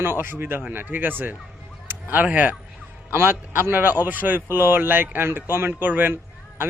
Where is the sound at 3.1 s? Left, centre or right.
Right.